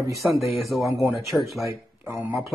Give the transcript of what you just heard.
Every Sunday as though I'm going to church. Like my